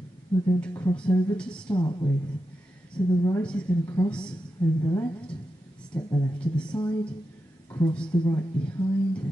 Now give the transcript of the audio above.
We're going to cross over to start with. So the right is going to cross over the left, step the left to the side, cross the right behind.